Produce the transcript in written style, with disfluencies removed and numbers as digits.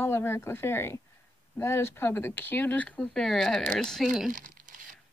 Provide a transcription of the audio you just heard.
Oliver Clefairy. That is probably the cutest Clefairy I have ever seen.